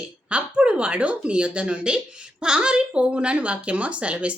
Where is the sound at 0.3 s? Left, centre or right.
Right.